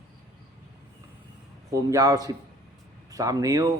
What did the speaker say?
โคมยาว 13 นิ้ว